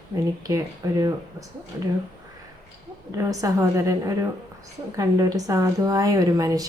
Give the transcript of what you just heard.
എനിക്ക് ഒരു ഒരു ഒരു സഹോദരൻ, ഒരു കണ്ടൊരു സാധുവായ ഒരു മനുഷ്യൻ.